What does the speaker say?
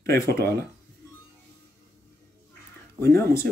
Tawi photo alaa. O inni, "Ah, monsieur,